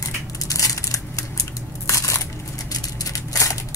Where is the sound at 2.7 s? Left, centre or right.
Left.